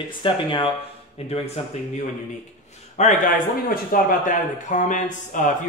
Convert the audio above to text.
Stepping out and doing something new and unique. All right, guys, let me know what you thought about that in the comments. If you